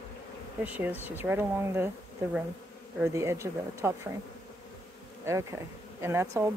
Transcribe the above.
There she is. She's right along the rim, or the edge of the top frame. Okay, and that's all